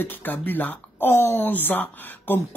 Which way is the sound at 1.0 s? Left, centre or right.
Left.